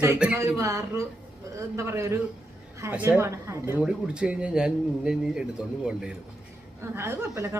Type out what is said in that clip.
കഴിക്കണ ഒരു വേറൊരു എന്താ പറയാ, ഒരു ഹരമാണ്. ഇതും കൂടി കുടിച്ചു കഴിഞ്ഞാൽ ഞാൻ നിന്നെ ഇനി എടുത്തോണ്ട് പോകണ്ടായിരുന്നു. അത് കുഴപ്പമില്ല.